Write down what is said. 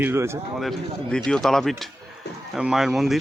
ভিড় রয়েছে। আমাদের দ্বিতীয় তারাপীঠ মায়ের মন্দির।